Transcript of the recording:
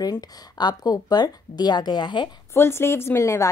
Print आपको ऊपर दिया गया है। फुल स्लीव्स मिलने वाली।